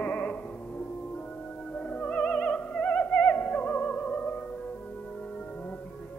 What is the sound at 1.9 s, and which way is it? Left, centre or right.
Music, left.